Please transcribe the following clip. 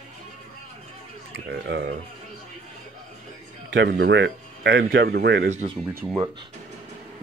Kevin Durant, it's just going to be too much.